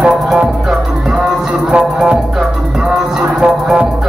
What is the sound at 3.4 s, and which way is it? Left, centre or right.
Music, right.